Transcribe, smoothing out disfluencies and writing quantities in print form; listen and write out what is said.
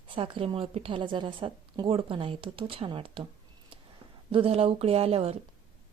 साखरेमुळे पिठाला जरासा गोडपणा येतो, तो छान वाटतो. दुधाला उकळी आल्यावर.